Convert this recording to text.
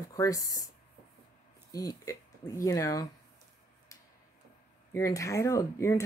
Of course, you know, you're entitled.